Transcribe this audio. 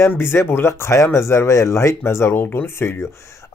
Bize burada kaya mezar veya lahit mezar olduğunu söylüyor.